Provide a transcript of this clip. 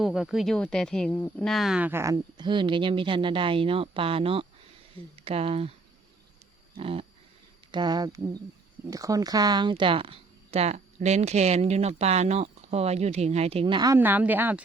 ก็คืออยู่แต่เถียงนาค่ะ อันเฮือนก็ยังมีทันใดเนาะป้าเนาะ กะค่อนข้างจะเล้นแค้นอยู่เนาะป้าเนาะ เพราะว่าอยู่เถียงไฮ่เถียงนา อาบน้ำได้อาบ